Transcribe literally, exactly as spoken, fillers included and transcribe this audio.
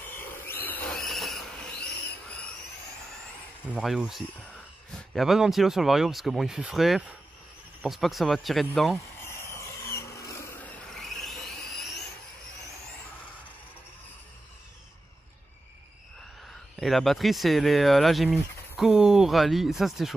Le Vario aussi. Il n'y a pas de ventilo sur le Vario parce que bon, il fait frais. Je pense pas que ça va tirer dedans. Et la batterie, c'est les. Là, j'ai mis une Coralie. Ça, c'était chaud.